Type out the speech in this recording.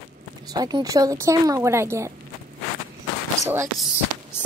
So I can show the camera what I get. So let's.